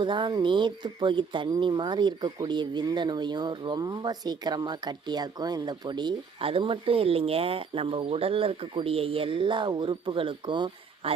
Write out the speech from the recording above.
தான் நீர்த்து போய் தண்ணி மாதிரி இருக்கக்கூடிய விந்தணுவையும் ரொம்ப சீக்கிரமாக கட்டியாக்கும் இந்த பொடி. அது மட்டும் இல்லைங்க, நம்ம உடலில் இருக்கக்கூடிய எல்லா உறுப்புகளுக்கும்.